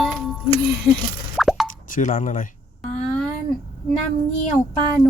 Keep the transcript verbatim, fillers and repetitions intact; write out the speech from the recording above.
ชื่อร้านอะไร ร้านน้ำเงี้ยวป้า